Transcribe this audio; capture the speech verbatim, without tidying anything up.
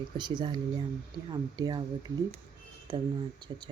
कशी झालेली आमटी? आमटी आवडली तर मग आजच्या.